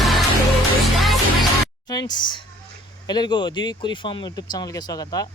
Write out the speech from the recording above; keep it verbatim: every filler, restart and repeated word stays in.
Friends, ಎಲ್ಲರಿಗೂ ದಿವಿ ಕುರಿ form YouTube ಚಾನಲ್ಗೆ ಸ್ವಾಗತ.